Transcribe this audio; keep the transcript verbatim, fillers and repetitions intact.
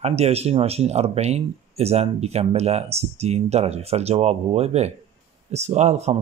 عندي عشرين وعشرين أربعين، إذا بكملها ستين درجة، فالجواب هو ب. السؤال.